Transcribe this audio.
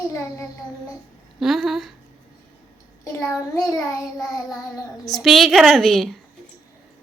ఇలా ఇలా ఇలా ఉంది. ఆహా. ఇలా ఉంది, ఇలా ఇలా ఇలా ఇలా ఉంది. స్పీకర్ అది.